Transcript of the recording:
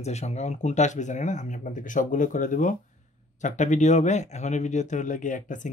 সংখ্যা। এখন কোনটা আসবে জানি না, আমি আপনাদেরকে সবগুলো করে দেবো। চারটা ভিডিও হবে। এখন এই ভিডিওতে হলে গিয়ে একটা।